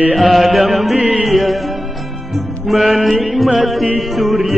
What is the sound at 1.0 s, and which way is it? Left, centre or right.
Music, right.